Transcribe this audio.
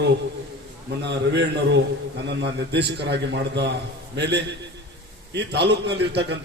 ನನ್ನ ರವಿಯಣ್ಣರು ನನ್ನನ್ನು ನಿರ್ದೇಶಕರಾಗಿ ಮಾಡಿದ ಮೇಲೆ ಈ ತಾಲೂಕಿನಲ್ಲಿ ಇರ್ತಕ್ಕಂಥ.